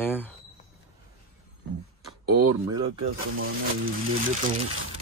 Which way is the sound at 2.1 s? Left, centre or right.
Right.